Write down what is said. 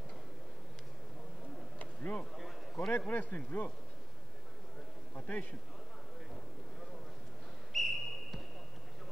Blue. Correct wrestling, blue. Attention.